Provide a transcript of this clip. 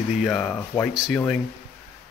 The white ceiling.